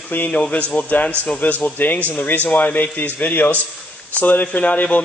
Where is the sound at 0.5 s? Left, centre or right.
Left.